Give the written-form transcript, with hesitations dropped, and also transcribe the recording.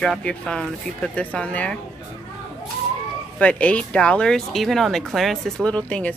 Drop your phone if you put this on there. But $8, even on the clearance, this little thing is